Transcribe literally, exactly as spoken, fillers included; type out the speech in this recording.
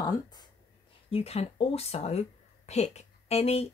Month, you can also pick any